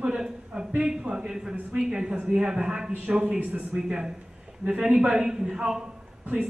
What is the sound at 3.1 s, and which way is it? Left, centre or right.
Speech, right.